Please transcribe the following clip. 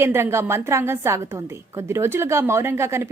కేంద్రంగా మంత్రాంగం సాగుతోంది. కొద్ది రోజులుగా మౌనంగా.